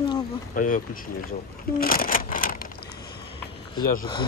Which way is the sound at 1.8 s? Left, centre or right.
Left.